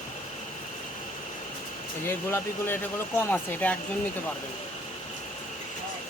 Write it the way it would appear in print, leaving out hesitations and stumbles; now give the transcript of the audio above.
এই যে গোলাপিগুলো, এটাগুলো কম আছে, এটা একজন নিতে পারবেন।